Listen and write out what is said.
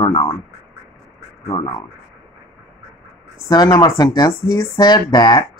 Pronoun. 7 number sentence, he said that.